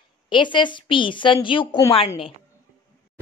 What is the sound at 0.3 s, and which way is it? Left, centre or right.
A woman's voice, left.